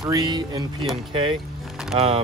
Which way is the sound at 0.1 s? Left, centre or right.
Centre.